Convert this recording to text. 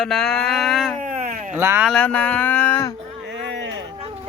นะ ลาแล้วนะ